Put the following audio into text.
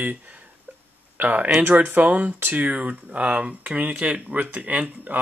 Android phone to communicate with the